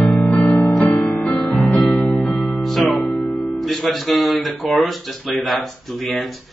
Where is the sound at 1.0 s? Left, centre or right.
Centre.